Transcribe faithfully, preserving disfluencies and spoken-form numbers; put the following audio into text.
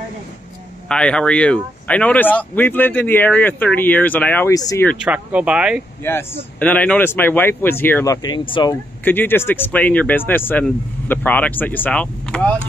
Hi, how are you? I noticed Well, we've lived in the area thirty years and I always see your truck go by. Yes. And then I noticed my wife was here looking. So could you just explain your business and the products that you sell? Well,